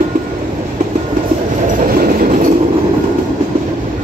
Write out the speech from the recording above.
(no speech)